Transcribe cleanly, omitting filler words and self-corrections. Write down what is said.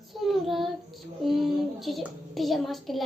Son olarak pijama maskeler.